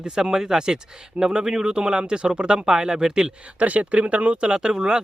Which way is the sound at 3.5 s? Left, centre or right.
Right.